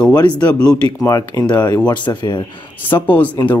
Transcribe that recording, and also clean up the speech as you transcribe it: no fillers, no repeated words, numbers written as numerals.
So what is the blue tick mark in the WhatsApp here? Suppose in the